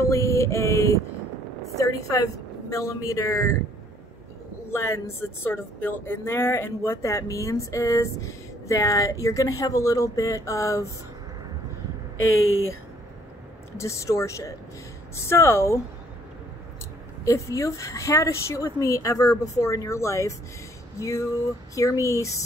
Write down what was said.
A 35 millimeter lens that's sort of built in there, and what that means is that you're going to have a little bit of a distortion. So if you've had a shoot with me ever before in your life, you hear me